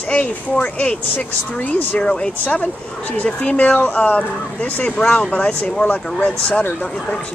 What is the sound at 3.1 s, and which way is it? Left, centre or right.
Speech, left.